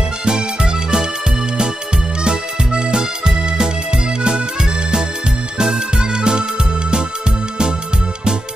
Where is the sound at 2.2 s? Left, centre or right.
Right.